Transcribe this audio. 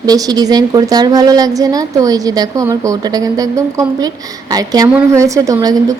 বেশি ডিজাইন করতে আর ভালো লাগছে না। তো এই যে দেখো আমার কৌটাটা কিন্তু একদম কমপ্লিট। আর কেমন হয়েছে তোমরা কিন্তু